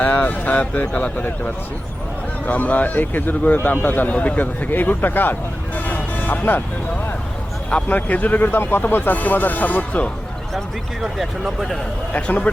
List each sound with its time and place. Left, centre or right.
0.0 s speech: left
2.5 s speech: left
7.7 s speech: left
11.0 s speech: centre